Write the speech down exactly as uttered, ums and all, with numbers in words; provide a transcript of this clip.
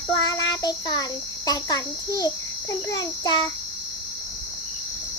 ตัวลาไปก่อน แต่ก่อนที่เพื่อนๆจะ